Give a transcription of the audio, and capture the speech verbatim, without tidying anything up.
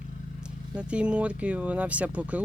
На тій моркві вона вся покручена.